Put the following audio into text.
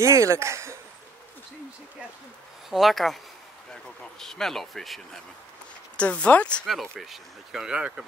Heerlijk. Lekker. Kijk ook nog een smell-o-vision hebben. De wat? Smell-o-vision. Dat je kan ruiken.